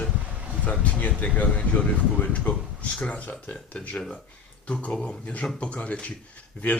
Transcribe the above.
I tam tnie te gałęziory w kółeczko, skraca te drzewa. Tu koło mnie, zresztą pokażę Ci wieżę.